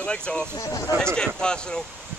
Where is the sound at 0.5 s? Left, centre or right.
Left.